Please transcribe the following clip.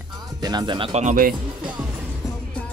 Để làm giải mã quang AV.